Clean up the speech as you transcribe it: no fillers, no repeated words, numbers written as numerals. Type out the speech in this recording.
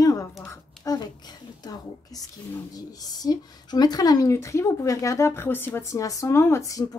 On va voir avec le tarot, qu'est-ce qu'il nous dit ici. Je vous mettrai la minuterie. Vous pouvez regarder après aussi votre signe ascendant, votre signe pour